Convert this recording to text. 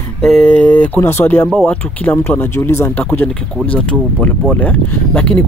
Kuna swali ambao watu kila mtu anajiuliza, nitakuja nikikuuliza tu polepole, lakini.